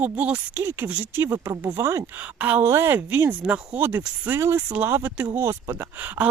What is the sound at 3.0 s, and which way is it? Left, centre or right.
Speech, right.